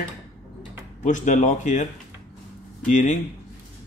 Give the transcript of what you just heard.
Push the lock here, earring.